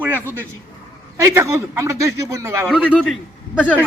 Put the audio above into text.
করে আছো দেশি। এই দেখো, আমরা দেশীয় পণ্য ব্যবহার করি। ধুতি ধুতি দেশের।